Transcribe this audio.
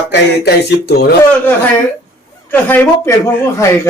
ไก่ 10 ตัวเนาะ เออ ก็ให้บ่เป็น ผมก็ให้ก